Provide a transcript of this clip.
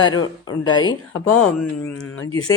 ഉണ്ടായി. അപ്പോൾ ജിസേൽ.